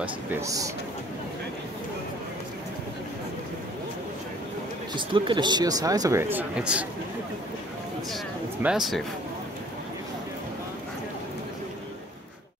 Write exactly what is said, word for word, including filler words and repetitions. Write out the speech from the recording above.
As it is. Just look at the sheer size of it. It's, it's, it's massive.